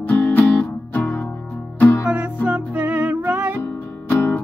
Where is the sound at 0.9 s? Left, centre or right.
Left.